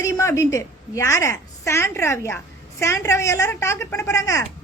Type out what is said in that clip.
தெரியுமா அப்படின்ட்டு. யார? சாண்ட்ராவியா? சாண்ட்ராவை எல்லாரும் டார்கெட் பண்ண போறாங்க.